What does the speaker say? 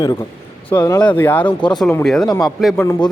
இருக்கும். ஸோ அதனால் அது யாரும் குறை சொல்ல முடியாது. நம்ம அப்ளை பண்ணும்போது.